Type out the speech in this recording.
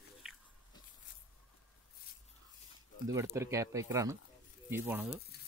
ഇത് ഇവിടുത്തെ ഒരു കെയർ ടേക്കറാണ് ഈ പോണത്.